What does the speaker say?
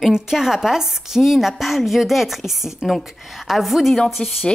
Une carapace qui n'a pas lieu d'être ici. Donc, à vous d'identifier.